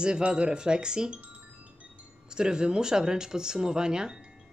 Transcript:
Wzywa do refleksji, który wymusza wręcz podsumowania.